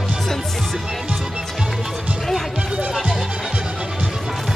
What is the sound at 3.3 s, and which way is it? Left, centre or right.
Music, centre.